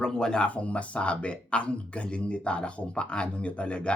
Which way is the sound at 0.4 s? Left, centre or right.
Left.